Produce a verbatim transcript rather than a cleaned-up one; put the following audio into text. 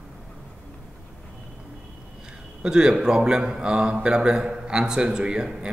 જોઈએ પ્રોબ્લેમ. પહેલાં આપણે આન્સર જોઈએ.